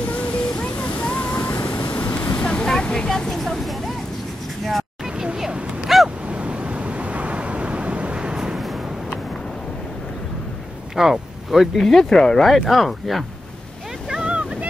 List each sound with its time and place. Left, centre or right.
0.7 s waves: left
1.7 s vehicle: left
2.3 s vehicle: centre
3.2 s speech: centre
5.2 s a sound: centre
5.9 s a sound: centre
6.2 s vehicle: right
11.0 s speech: centre
11.8 s speech: centre
14.0 s boat: centre